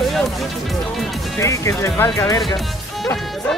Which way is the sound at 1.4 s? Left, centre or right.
Centre.